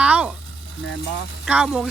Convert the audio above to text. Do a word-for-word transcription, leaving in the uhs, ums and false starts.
า แมนบอ เก้าโมง.